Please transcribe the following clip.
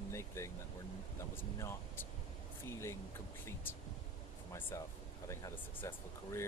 Niggling that was not feeling complete for myself, having had a successful career.